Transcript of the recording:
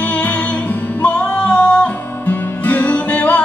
もう夢は。